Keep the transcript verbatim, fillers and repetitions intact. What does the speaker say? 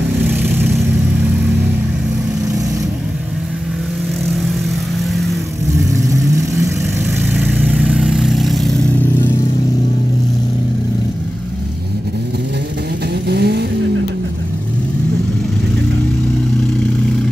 (no speech)